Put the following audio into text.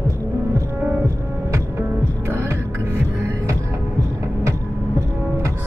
Thought I could fly.